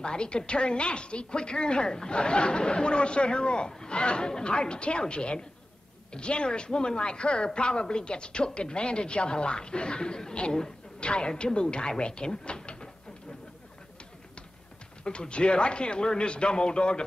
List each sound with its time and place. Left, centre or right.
0.0 s speech: left
15.0 s speech: left